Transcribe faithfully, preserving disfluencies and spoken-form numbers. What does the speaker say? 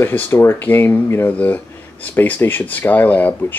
The historic game, you know, the Space Station Skylab, which